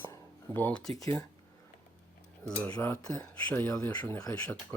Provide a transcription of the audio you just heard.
Болтики зажати. Ще я лишу, нехай ще тако.